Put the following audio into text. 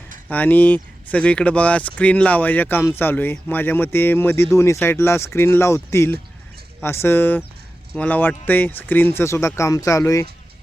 आणि सगळीकडे बघा स्क्रीन लावायचं काम चालू आहे. माझ्या मते मध्ये दोन्ही साईडला स्क्रीन लावतील असं मला वाटतंय. स्क्रीनचं सुद्धा काम चालू आहे.